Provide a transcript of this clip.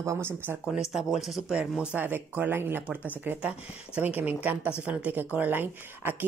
Vamos a empezar con esta bolsa súper hermosa de Coraline y la puerta secreta. Saben que me encanta, soy fanática de Coraline. Aquí